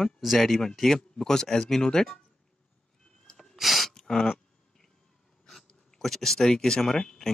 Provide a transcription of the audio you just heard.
ZE1, ठीक है, because as we know that कुछ इस तरीके से हमारा।